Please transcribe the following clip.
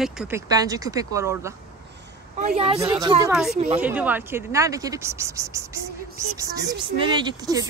Köpek, bence köpek var orada. Aa, yerde de kedi var. Kedi var, kedi. Nerede kedi? Pis pis pis pis pis. Pis pis pis pis. Nereye gitti kedi?